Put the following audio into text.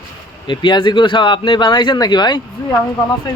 এই পেঁয়াজিগুলো সব আপনিই বানাইছেন নাকি ভাই? জি, আমি বানাচ্ছি।